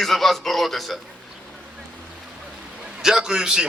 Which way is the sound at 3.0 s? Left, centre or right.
Centre.